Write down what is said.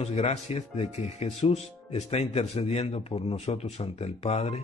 Gracias de que Jesús está intercediendo por nosotros ante el Padre.